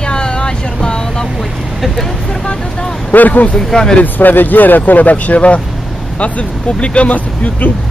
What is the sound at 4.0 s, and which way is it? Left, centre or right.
Speech, left.